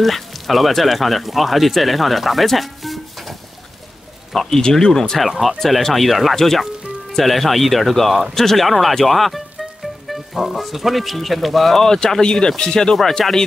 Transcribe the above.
来，看老板再来上点什么？哦，还得再来上点大白菜。好，已经6种菜了，好，再来上一点辣椒酱，再来上一点这个，这是2种辣椒啊。四川的郫县豆瓣。哦，加了一个点郫县豆瓣，加了一。